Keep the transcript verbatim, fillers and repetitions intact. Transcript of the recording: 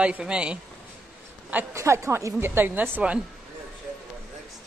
For me. I, I can't even get down this one. Yeah, check the one next.